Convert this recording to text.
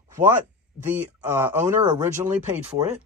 What the owner originally paid for it.